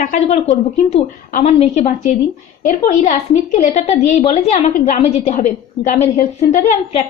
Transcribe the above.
টাকা জোগাড় করবো, কিন্তু আমার মেয়েকে বাঁচিয়ে দিন। এরপর ইরা স্মিথকে লেটারটা দিয়েই বলে যে আমাকে গ্রামে যেতে হবে, গ্রামের হেলথ সেন্টারে আমি।